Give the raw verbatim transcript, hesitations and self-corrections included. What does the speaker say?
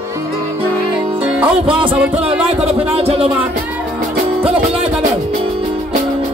I hope pass, I will tell the light of the penalty, man. Tell the light of them.